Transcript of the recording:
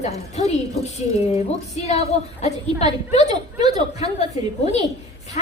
털이 복실복실하고 아주 이빨이 뾰족뾰족한 것을 보니.